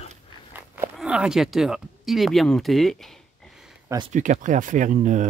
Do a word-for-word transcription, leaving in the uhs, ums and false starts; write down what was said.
Le radiateur, il est bien monté. Il ne reste plus qu'après à faire une.